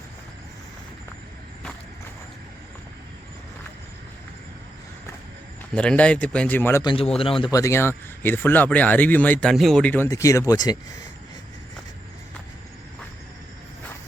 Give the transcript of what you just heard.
இந்த 2015 மழை பெஞ்சும் போதுலாம் வந்து பார்த்திங்கன்னா இது ஃபுல்லாக அப்படியே அருவி மாதிரி தண்ணி ஓடிட்டு வந்து கீழே போச்சு.